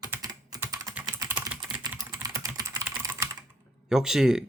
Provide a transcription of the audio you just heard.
역시.